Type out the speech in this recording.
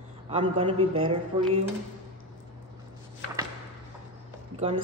I'm going to be better for you. I'm going to